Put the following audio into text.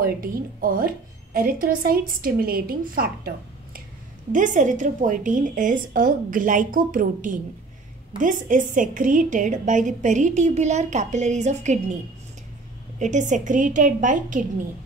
Erythropoietin or erythrocyte stimulating factor. This erythropoietin is a glycoprotein. This is secreted by the peritubular capillaries of kidney. It is secreted by kidney.